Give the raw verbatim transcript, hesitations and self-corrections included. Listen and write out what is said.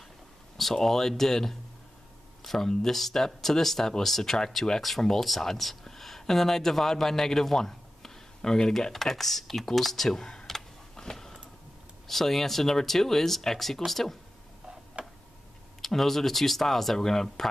So all I did from this step to this step was subtract two x from both sides, and then I divide by negative one. And we're gonna get x equals two. So the answer number two is x equals two. And those are the two styles that we're gonna practice.